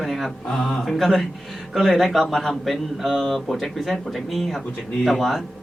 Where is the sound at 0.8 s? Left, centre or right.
Centre.